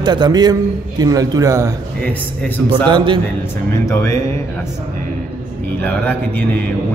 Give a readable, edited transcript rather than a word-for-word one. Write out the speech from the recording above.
Esta también tiene una altura Es un importante. SAP del segmento B, y la verdad es que tiene